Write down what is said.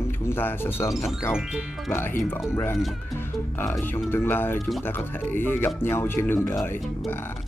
Chúng ta sẽ sớm thành công và hy vọng rằng trong tương lai chúng ta có thể gặp nhau trên đường đời và.